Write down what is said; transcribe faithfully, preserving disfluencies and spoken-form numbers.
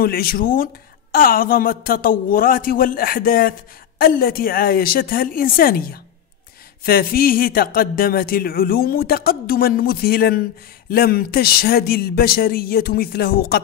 العشرون أعظم التطورات والأحداث التي عايشتها الإنسانية، ففيه تقدمت العلوم تقدما مذهلا لم تشهد البشرية مثله قط.